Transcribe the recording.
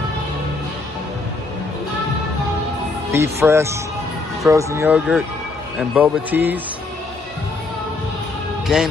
Be Fresh, frozen yogurt, and boba teas. Game.